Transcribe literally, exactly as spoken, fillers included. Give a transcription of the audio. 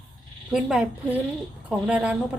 พื้นใบพื้นของดารานพ